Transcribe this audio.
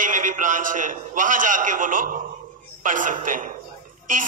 में भी ब्रांच है, वहां जाके वो लोग पढ़ सकते हैं।